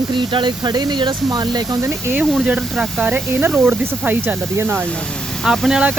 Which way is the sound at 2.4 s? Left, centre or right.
Right.